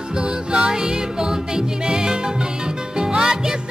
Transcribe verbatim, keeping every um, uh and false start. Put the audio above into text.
Sorrir contentemente. Oh, que